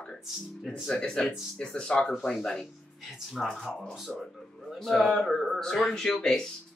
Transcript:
It's the soccer playing bunny. It's not hollow, so it doesn't really matter. Sword and Shield base.